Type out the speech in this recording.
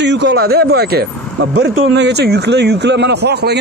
Yuk oladi bu aka. 1 tonnagacha yukla, mana xohlagan.